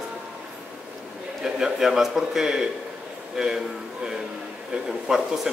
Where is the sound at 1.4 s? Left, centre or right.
Centre.